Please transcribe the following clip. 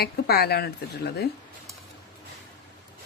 പാലാണ് എടുത്തിട്ടുള്ളത്.